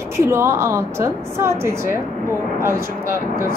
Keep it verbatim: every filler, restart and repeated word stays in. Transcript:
Kilo altın sadece bu avucumda.